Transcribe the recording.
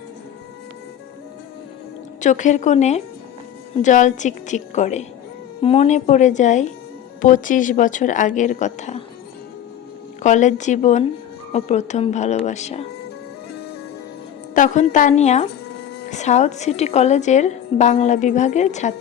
চোখের কোণে জল চিকচিক করে। মনে পড়ে যায় 25 বছর আগের কথা, কলেজ জীবন ও প্রথম ভালোবাসা। তখন তানিয়া সাউথ সিটি কলেজের বাংলা বিভাগের ছাত্রী।